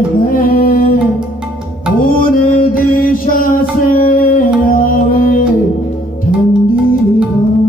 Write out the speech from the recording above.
हैं, उन दिशा से आवे ठंडी।